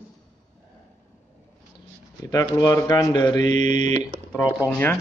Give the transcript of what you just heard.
Kita keluarkan dari teropongnya.